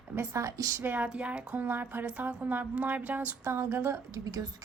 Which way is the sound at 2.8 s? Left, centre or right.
Right.